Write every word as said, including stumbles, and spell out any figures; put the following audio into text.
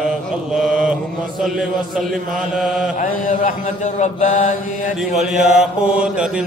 اللهم صل وسلم على عين الرحمة الربانية والياقوتة.